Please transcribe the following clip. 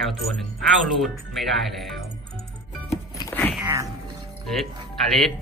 วตัวหนึ่งอ้าวหลุดไม่ได้แล้ว ลิสอลิส.